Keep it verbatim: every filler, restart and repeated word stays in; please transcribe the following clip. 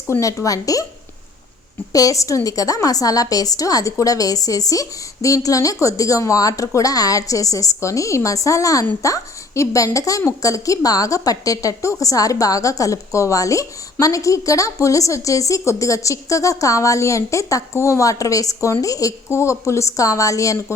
ఉన్నటువంటి పేస్ట్ ఉంది కదా, మసాలా పేస్ట్, అది కూడా వేసేసి దీంట్లోనే కొద్దిగా వాటర్ కూడా యాడ్ చేసేసుకొని ఈ మసాలా అంతా ఈ బెండకాయ ముక్కలకి బాగా పట్టేటట్టు ఒకసారి బాగా కలుపుకోవాలి. మనకి ఇక్కడ పులుసు వచ్చేసి కొద్దిగా చిక్కగా కావాలి అంటే తక్కువ వాటర్ వేసుకోండి, ఎక్కువ పులుసు కావాలి అనుకుంటే.